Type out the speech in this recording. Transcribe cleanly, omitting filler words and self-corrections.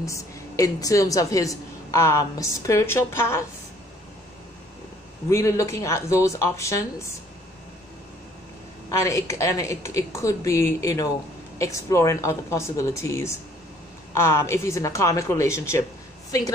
In terms of his spiritual path, really looking at those options. And it could be, you know, exploring other possibilities. If he's in a karmic relationship, thinking